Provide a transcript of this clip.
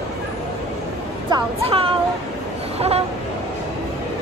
早操。